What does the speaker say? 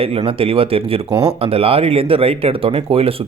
இல்லைன்னா தெளிவாக தெரிஞ்சிருக்கும். அந்த லாரியிலேருந்து ரைட் எடுத்தோடனே கோயிலை சுற்றி.